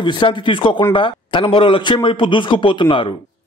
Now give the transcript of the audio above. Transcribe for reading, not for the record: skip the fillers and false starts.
విశ్రాంతి తీసుకోకుండా తన మరో లక్ష్యం వైపు దూసుకుపోతున్నారు.